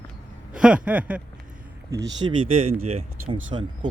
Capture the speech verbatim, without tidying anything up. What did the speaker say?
이십이 대 이제 총선.